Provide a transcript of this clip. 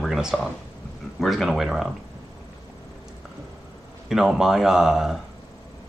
We're gonna stop. We're just gonna wait around. You know, my